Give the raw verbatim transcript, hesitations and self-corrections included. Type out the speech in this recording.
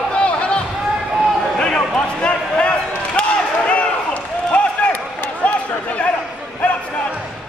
There you go. Watch the neck. Pass. Nice. Beautiful. Foster. Foster. Take the head up. Head up, Scott.